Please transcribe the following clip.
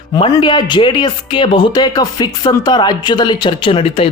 ಮಂಡ್ಯ ಜೆಡಿಎಸ್ಗೆ ಬಹುತೇಕ ಫಿಕ್ಸ್ ಅಂತ ರಾಜ್ಯದಲ್ಲಿ ಚರ್ಚೆ ನಡೀತಾ.